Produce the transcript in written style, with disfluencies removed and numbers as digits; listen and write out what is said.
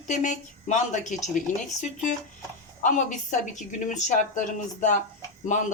Demek manda, keçi ve inek sütü. Ama biz tabii ki günümüz şartlarımızda manda